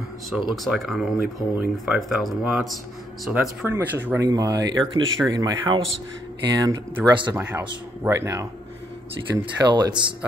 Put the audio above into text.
So it looks like I'm only pulling 5,000 watts. So that's pretty much just running my air conditioner in my house and the rest of my house right now. So you can tell it's